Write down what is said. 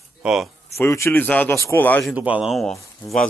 Ó, foi utilizado as colagens do balão, ó. Um